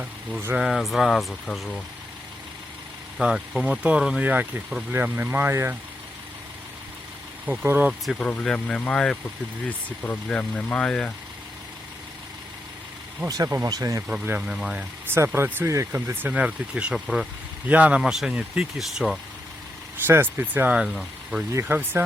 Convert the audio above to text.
Вже зразу кажу. Так, по мотору ніяких проблем немає. По коробці проблем немає, по підвісці проблем немає. Ну, ще по машині проблем немає. Все працює, кондиціонер тільки що. Я на машині тільки що ще спеціально проїхався.